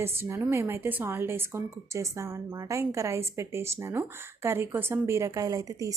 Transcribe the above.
చేస్తున్నాను. మేమైతే సాల్ట్ వేసుకొని కుక్ చేస్తాం అనమాట. ఇంకా రైస్ పెట్టేసినాను. కర్రీ కోసం బీరకాయలు అయితే.